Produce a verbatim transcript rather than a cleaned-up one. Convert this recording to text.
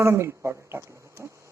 थोडं milk powder टाकलं होतं.